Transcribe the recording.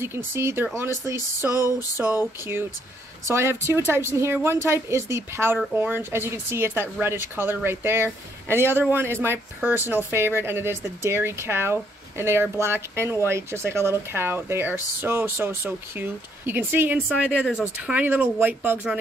You can see they're honestly so, so cute. So I have two types in here. One type is the powder orange. As you can see, it's that reddish color right there. And the other one is my personal favorite, and it is the dairy cow. And they are black and white, just like a little cow. They are so, so, so cute. You can see inside there, there's those tiny little white bugs running.